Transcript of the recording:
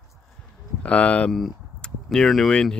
Near New Inn.